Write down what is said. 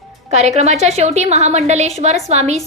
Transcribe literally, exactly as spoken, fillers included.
कार्यक्रमाच्या शेवटी महामंडलेश्वर स्वामी.